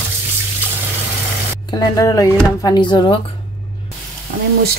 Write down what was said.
ক্যালেন্ডারো লই নিলাম, পানি ঝরক। আমি